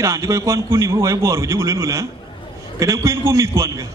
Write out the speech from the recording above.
Raan cï kɔc kuɔn kun nïm wɔ Bor ku jɔku luel wulë, këde kuën ku mïth kuɔn ke.